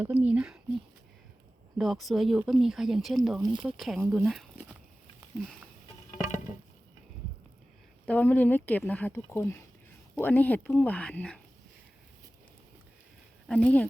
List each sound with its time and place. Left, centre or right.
0.0 s speech: centre
1.8 s speech: centre
3.4 s speech: right
3.8 s speech: centre
4.1 s a sound: centre
6.5 s a sound: centre
8.0 s speech: centre
13.5 s speech: centre